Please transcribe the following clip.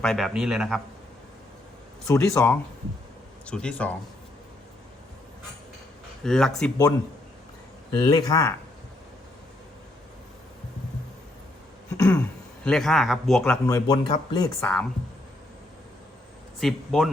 ไปแบบนี้เลยนะครับ สูตรที่สอง สูตรที่สอง หลักสิบบน เลข5 เลข5ครับ บวกหลักหน่วยบนครับ เลข3 10บน